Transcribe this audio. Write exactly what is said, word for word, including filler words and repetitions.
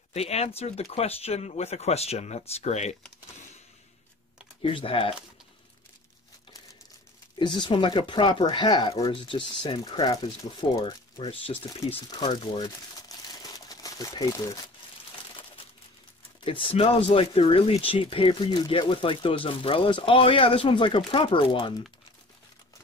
They answered the question with a question. That's great. Here's the hat. Is this one like a proper hat, or is it just the same crap as before, where it's just a piece of cardboard or paper? It smells like the really cheap paper you get with like those umbrellas. Oh yeah, this one's like a proper one.